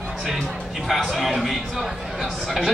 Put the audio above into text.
See, he passed it on to me.